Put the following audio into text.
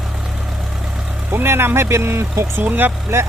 ผมแนะนำให้เป็น 60 ครับ และ